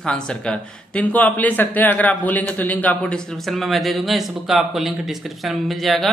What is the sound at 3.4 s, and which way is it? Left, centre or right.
Speech, centre.